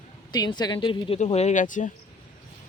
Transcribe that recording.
3 সেকেন্ডের ভিডিও তো হয়ে গেছে।